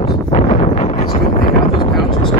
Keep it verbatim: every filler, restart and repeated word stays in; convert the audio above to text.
It's good that they have those pouches.